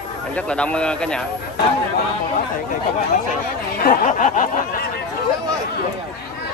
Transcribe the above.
Rất là đông cả nhà.